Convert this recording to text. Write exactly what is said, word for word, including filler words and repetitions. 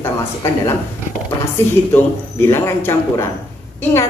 Kita masukkan dalam operasi hitung bilangan campuran. Ingat.